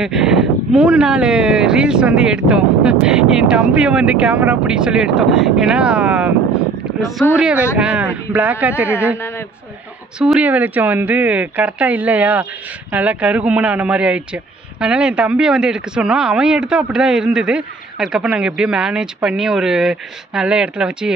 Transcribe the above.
3-4 reels வந்து எடுத்தோம். என் தம்பியை வந்து கேமரா பிடிக்க சொல்லி எடுத்தோம். ஏன்னா சூரிய பிளாக்காக தெரியுது, சூரிய வெளிச்சம் வந்து கரெக்டாக இல்லையா, நல்லா கருகும்னு ஆன மாதிரி ஆயிடுச்சு. அதனால் என் தம்பியை வந்து எடுக்க சொன்னோம். அவன் எடுத்தோம், அப்படி தான் இருந்தது. அதுக்கப்புறம் நாங்கள் எப்படியோ மேனேஜ் பண்ணி ஒரு நல்ல இடத்துல வச்சு.